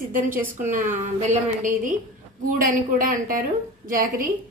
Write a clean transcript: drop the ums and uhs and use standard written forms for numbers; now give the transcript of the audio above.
సిద్ధం చేసుకున్న బెల్లం అండి ఇది. గూడు అని కూడా అంటారు, జాగరి.